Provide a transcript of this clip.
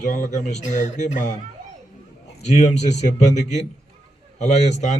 Zonal commissioner గారికి, మా GVMC సిబ్బందికి, అలాగే స్థానిక.